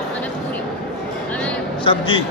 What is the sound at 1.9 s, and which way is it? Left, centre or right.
Speech, left.